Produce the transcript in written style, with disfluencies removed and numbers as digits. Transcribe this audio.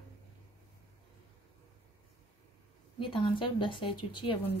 Ini tangan saya udah saya cuci ya Bunda.